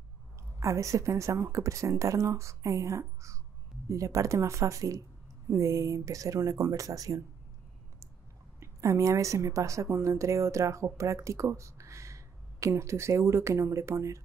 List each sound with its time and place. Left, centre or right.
0.6 s speech: right
8.5 s a woman's voice: right